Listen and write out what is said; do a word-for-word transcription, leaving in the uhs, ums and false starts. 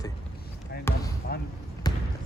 아니, 난 반.